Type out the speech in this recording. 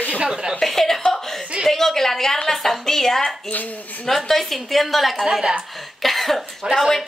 Pero tengo que largar la sandía y no estoy sintiendo la cadera. Claro, está bueno.